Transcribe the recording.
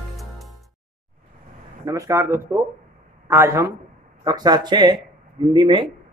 नमस्कार दोस्तों, आज हम कक्षा 6 हिंदी में।